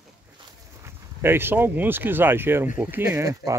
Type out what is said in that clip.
É, e só alguns que exageram um pouquinho, né?